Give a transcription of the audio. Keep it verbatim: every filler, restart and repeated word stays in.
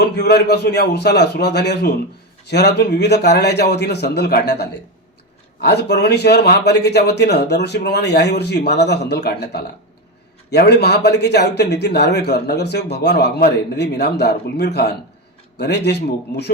दोन फेब्रुवारीपासून या उर्साला सुरुवात झाली असून शहरातून विविध कार्यालयाच्या वतीनं संदल काढण्यात आले. आज परभणी शहर महापालिकेच्या वतीनं दरवर्षीप्रमाणे याही वर्षी मानाचा संदल काढण्यात आला. यावेळी महापालिकेचे आयुक्त नितीन नार्वेकर, नगरसेवक भगवान वाघमारे, नदीम इनामदार, गुलमीर खान, गणेश देशमुख, मुशू.